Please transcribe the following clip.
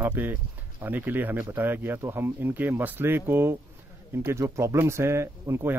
पे आने के लिए हमें बताया गया, तो हम इनके मसले को, इनके जो प्रॉब्लम्स हैं, उनको यहाँ